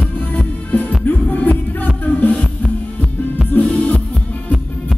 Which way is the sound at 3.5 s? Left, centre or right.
Left.